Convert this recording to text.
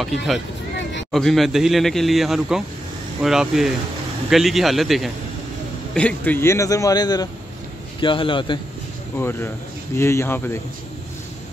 बाकी घर। अभी मैं दही लेने के लिए यहाँ रुका हूँ और आप ये गली की हालत देखें। एक तो ये नज़र मारें ज़रा क्या हालात हैं, और ये यहाँ पे देखें।